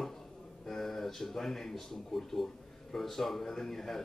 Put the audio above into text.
Që dojnë me investu në kulturë. Profesor, edhe një herë.